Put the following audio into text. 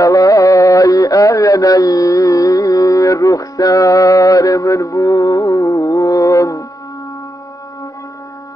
ئاڵای ئاوێنەی ڕوخسار من بووم.